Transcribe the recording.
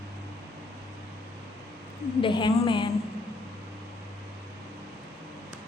The Hangman.